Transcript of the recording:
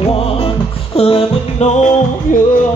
One, let me know you.